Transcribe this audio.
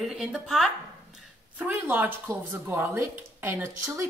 In the pot, 3 large cloves of garlic and a chili.